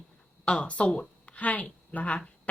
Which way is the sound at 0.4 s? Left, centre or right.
Left.